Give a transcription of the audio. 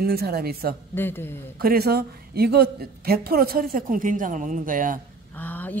있는 사람이 있어. 네네. 그래서 이거 100% 처리새콩 된장을 먹는 거야. 아,